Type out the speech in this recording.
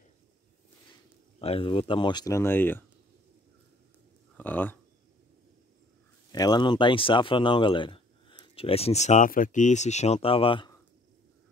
Mas eu vou tá mostrando aí, ó. Ó. Ela não tá em safra não, galera. Se tivesse em safra aqui, esse chão tava.